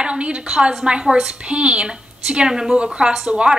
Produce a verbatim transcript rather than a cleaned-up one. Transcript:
I don't need to cause my horse pain to get him to move across the water.